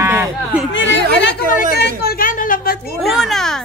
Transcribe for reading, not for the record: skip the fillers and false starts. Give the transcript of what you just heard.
Mira, mira cómo le quedan colgando las patitas. Una.